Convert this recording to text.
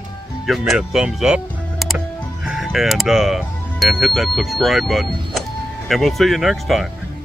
Give me a thumbs up and hit that subscribe button. And we'll see you next time.